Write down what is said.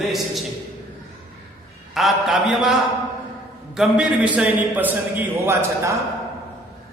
છે. આ કાવ્યમાં ગંભીર વિષયની પસંદગી હોવા છતાં.